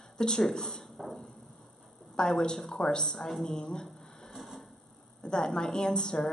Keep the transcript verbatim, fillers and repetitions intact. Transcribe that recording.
The truth, by which, of course, I mean that my answer.